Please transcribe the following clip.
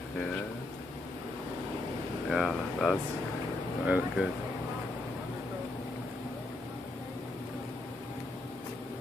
Yeah. Yeah, that's good.